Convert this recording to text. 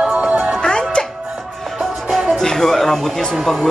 Anjay. Rambutnya sumpah gue.